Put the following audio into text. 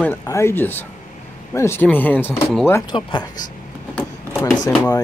In ages. Managed to get my hands on some laptop packs. Went and see my